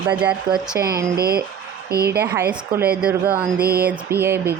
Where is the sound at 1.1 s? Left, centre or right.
Right.